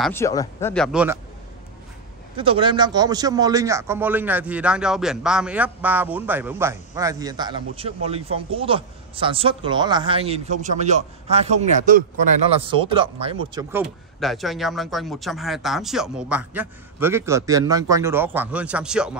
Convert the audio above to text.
8 triệu này, rất đẹp luôn ạ. Tiếp tục ở đây em đang có một chiếc Morning ạ. Con Morning này thì đang đeo biển 30F 34747. Con này thì hiện tại là một chiếc Morning form cũ thôi. Sản xuất của nó là 2000 bao nhiêu? 2004. Con này nó là số tự động, máy 1.0, để cho anh em loanh quanh 128 triệu màu bạc nhé. Với cái cửa tiền loanh quanh đâu đó khoảng hơn trăm triệu mà.